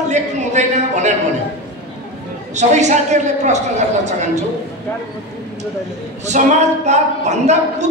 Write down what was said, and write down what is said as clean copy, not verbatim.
लेख्नु हुँदैन भनेर भन्यो। सबै साथीहरूलाई प्रश्न गर्न चाहन्छु, समाजवाद भन्दा।